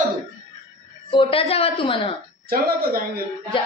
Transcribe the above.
कोटा जावा तुमन ह। चलना तो जाएंगे।